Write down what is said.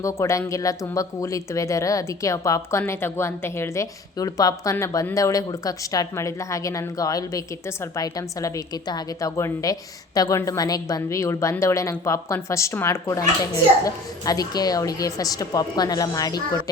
ಕೊಡೋಂಗಿಲ್ಲ, ತುಂಬ ಕೂಲ್ ಇತ್ತು ವೆದರ್. ಅದಕ್ಕೆ ಪಾಪ್ಕಾರ್ನೇ ತಗೋ ಅಂತ ಹೇಳಿದೆ. ಇವಳು ಪಾಪ್ಕಾರ್ನ್ನ ಬಂದವಳೆ ಹುಡ್ಕಕ್ಕೆ ಸ್ಟಾರ್ಟ್ ಮಾಡಿದ್ಲು. ಹಾಗೆ ನನಗೆ ಆಯಿಲ್ ಬೇಕಿತ್ತು, ಸ್ವಲ್ಪ ಐಟಮ್ಸ್ ಎಲ್ಲ ಬೇಕಿತ್ತು, ಹಾಗೆ ತಗೊಂಡೆ. ತಗೊಂಡು ಮನೆಗೆ ಬಂದ್ವಿ. ಇವಳು ಬಂದವಳೆ ನಂಗೆ ಪಾಪ್ಕಾರ್ನ್ ಫಸ್ಟ್ ಮಾಡಿಕೊಡು ಅಂತ ಹೇಳಿದ್ಲು. ಅದಕ್ಕೆ ಅವಳಿಗೆ ಫಸ್ಟ್ ಪಾಪ್ಕಾರ್ನ್ ಎಲ್ಲ ಮಾಡಿ ಕೊಟ್ಟೆ.